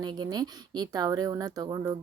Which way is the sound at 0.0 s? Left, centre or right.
Centre.